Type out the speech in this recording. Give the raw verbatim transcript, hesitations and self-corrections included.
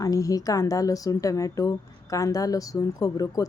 आणि हे कांदा, लसूण, टमॅटो, कांदा, लसूण, खोबरं, कोथिंबीर.